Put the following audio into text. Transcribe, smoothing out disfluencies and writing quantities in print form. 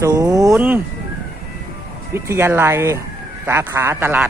ศูนย์ วิทยาลัยสาขาตลาด